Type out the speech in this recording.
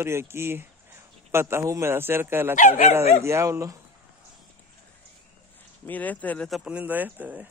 Aquí, patas húmedas cerca de la caldera del diablo. Mire, este le está poniendo a este, ¿ve?